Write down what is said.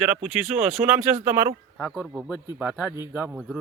જરા પૂછીશું, શું નામ છે સર તમારું? ઠાકોર ભૂપતજી ભાથાજી, ગામ.